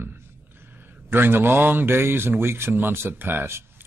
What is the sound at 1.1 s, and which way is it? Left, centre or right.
A man's voice, right.